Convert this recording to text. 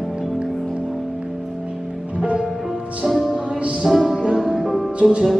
睜開雙眼，做場。